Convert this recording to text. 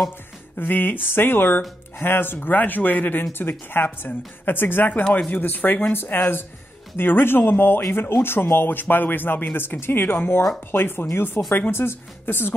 The sailor has graduated into the captain. That's exactly how I view this fragrance, as the original Le Male, even Outremont, which by the way is now being discontinued, are more playful and youthful fragrances. This is